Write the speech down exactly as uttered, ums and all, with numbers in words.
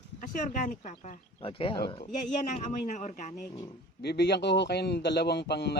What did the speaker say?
Kasi organic, Papa. Okay, kaya nga. Opo. Ya- yan ang amoy ng organic. Bibigyan ko ho kayo ng dalawang pang.